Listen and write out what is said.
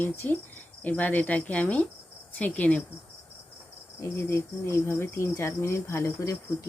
নিয়েছি। এবার এটাকে আমি ছেঁকে নেব। এই যে দেখুন, এইভাবে 3-4 মিনিট ভালো করে ফুটিয়ে।